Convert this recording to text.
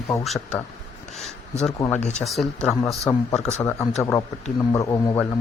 पाहू शकता. जर कोणाला घ्यायची असेल तर आम्हाला संपर्क साधा. आमचा प्रॉपर्टी नंबर व मोबाईल नंबर.